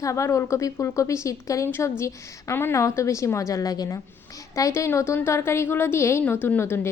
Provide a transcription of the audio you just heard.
খাবার ওলকপি ফুলকপি শীতকালীন সবজি আমার না অত বেশি মজার লাগে না। তাই তো এই নতুন তরকারিগুলো দিয়েই নতুন নতুন।